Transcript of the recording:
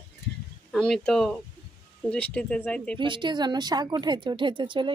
আমি তো বৃষ্টিতে যাইতে, বৃষ্টির জন্য শাক উঠাইতে উঠাইতে চলে।